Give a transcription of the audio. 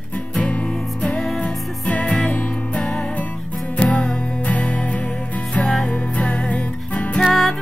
Maybe it's best to say goodbye, to walk away, try to find another.